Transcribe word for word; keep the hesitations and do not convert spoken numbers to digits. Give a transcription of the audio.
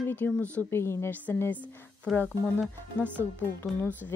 Videomuzu beğenirsiniz. Fragmanı nasıl buldunuz?